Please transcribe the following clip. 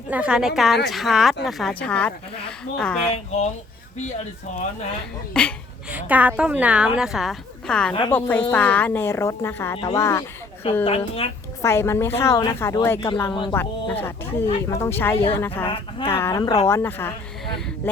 นะคะในการชาร์จนะคะชาร์จ ขนาดหม้อแปลงของพี่อดิศรนะฮะ กาต้มน้ำนะคะ ผ่านระบบไฟฟ้าในรถนะคะ แต่ว่าคือ ไฟมันไม่เข้านะคะ ด้วยกำลังวัตต์นะคะ ที่มันต้องใช้เยอะนะคะ กาน้ำร้อนนะคะ